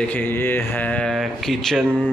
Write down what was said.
देखिए ये है किचन।